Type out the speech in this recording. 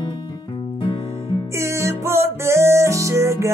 E poder chegar.